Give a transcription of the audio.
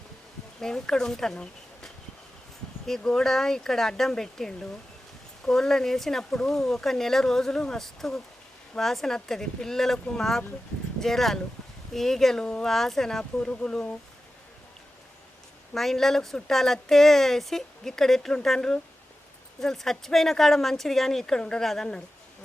మేము ఇక్కడ ఉంటున్నాం. ఈ గోడ ఇక్కడ అడ్డం పెట్టిండు. కోళ్ళను వేసినప్పుడు ఒక నెల రోజులు మస్తు వాసన వస్తుంది. పిల్లలకు మాకు జ్వరాలు, ఈగలు, వాసన, పురుగులు. మా ఇళ్ళకు చుట్టాలు వస్తేసి ఇక్కడ ఎట్లుంటారు, అసలు చచ్చిపోయిన కాడ మంచిది కానీ ఇక్కడ ఉండరాదన్నారు.